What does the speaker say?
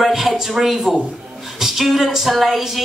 Redheads are evil. Students are lazy.